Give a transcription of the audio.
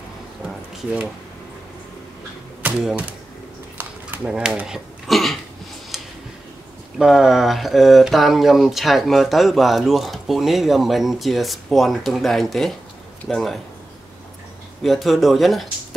បាទខៀវលឿងហ្នឹងហើយ។ បាទតាមខ្ញុំឆែកមើលទៅបាទលួសពួកនេះវាមិនមែនជាស្ពាន់ទង់ដែងទេហ្នឹងហើយវាធ្វើដូចណា។